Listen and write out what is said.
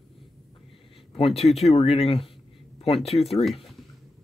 0.22, we're getting 0.23.